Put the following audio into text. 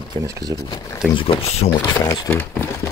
Finish because things will go so much faster.